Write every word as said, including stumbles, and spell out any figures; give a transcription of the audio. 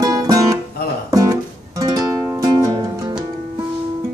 Hala.